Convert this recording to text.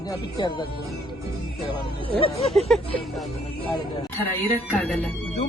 Picture. ಥರ ಇರಕ್ಕಾಗಲ್ಲ.